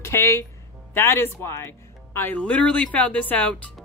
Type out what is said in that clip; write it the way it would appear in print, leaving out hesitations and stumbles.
Okay? That is why. I literally found this out.